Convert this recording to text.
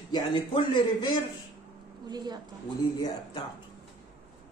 يعني كل revers وليه الياقة بتاعته. وليه الياقه بتاعته.